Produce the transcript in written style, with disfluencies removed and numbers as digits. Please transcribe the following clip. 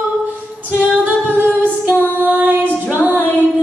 Till the blue skies drive.